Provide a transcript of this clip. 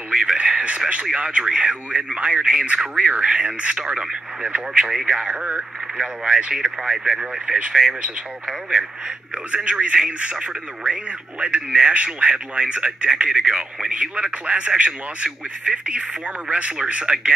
Believe it, especially Audrey, who admired Haynes' career and stardom. And unfortunately, he got hurt. And otherwise, he'd have probably been really as famous as Hulk Hogan. Those injuries Haynes suffered in the ring led to national headlines a decade ago when he led a class action lawsuit with 50 former wrestlers against